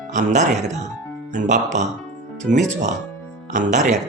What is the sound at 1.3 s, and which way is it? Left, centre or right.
Speech, right.